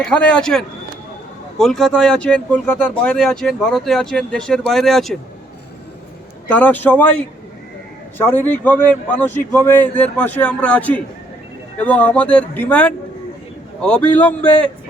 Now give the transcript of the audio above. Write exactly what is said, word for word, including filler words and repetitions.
এখানে আছেন, কলকাতায় আছেন, কলকাতার বাইরে আছেন, ভারতে আছেন, দেশের বাইরে আছেন, তারা সবাই শারীরিকভাবে, মানসিকভাবে এদের পাশে আমরা আছি এবং আমাদের ডিম্যান্ড অবিলম্বে।